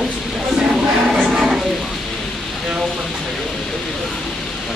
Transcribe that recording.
有問題。